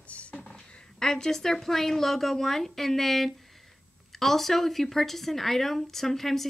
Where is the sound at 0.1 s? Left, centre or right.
Left.